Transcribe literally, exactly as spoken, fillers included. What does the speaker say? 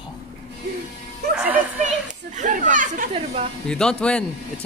شو بتربح؟ شو بتربح؟ You don't win. It's.